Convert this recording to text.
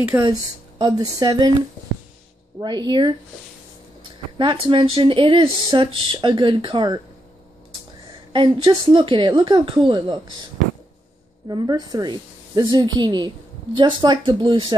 Because of the 7 right here. Not to mention, it is such a good cart. And just look at it. Look how cool it looks. Number 3, the Zoochini. Just like the blue